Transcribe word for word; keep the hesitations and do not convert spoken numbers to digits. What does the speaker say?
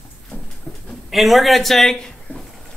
And we're gonna take